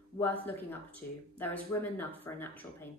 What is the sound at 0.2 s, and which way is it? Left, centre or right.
Speech, centre.